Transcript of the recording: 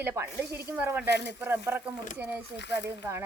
ഇല്ല, പണ്ട് ശരിക്കും വിറവുണ്ടായിരുന്നു. ഇപ്പൊ റബ്ബറൊക്കെ മുറിച്ചതിന് ശേഷം ഇപ്പൊ അധികം കാണാൻ.